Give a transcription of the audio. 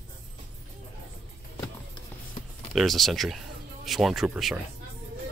There's the sentry. Swarm trooper, sorry.